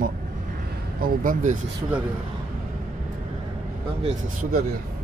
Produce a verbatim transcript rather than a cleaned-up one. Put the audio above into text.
Ovo B M W se sudario. B M W se sudario.